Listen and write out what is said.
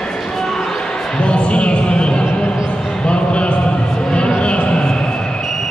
Балл красному. Балл красному. Балл красному.